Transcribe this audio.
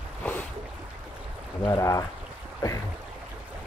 But